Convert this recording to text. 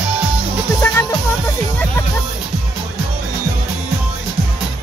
Estoy sacando fotos, señor.